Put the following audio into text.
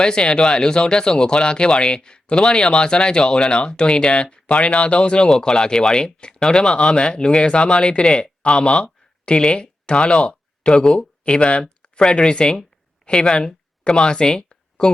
ပွဲစဉ်အတွက်လူစုံတက်ဆုံကိုခေါ်လာခဲ့ပါတယ်။ဂိုးသမားနေရာမှာစလိုက်ကျော်အိုနာနာတွန်ဟီတန်ဘာရင်နာသုံးစလုံးကိုခေါ်လာခဲ့ပါတယ်။နောက်ထပ်မှာအာမန်လူငယ်ကစားသမားလေးဖြစ်တဲ့အာမာဒီလင်ဒါလော့ဒိုဂူအီဗန်ဖရက်ဒရီစင်ဟေဗန်ကမာစင်ကွန်